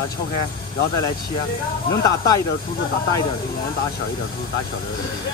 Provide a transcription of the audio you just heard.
敲开，然后再来切。能打大一点珠子打大一点珠子，能打小一点珠子打小点珠子。